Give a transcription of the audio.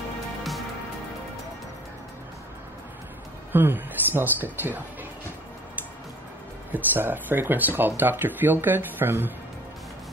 It smells good too. It's a fragrance called Dr. Feelgood from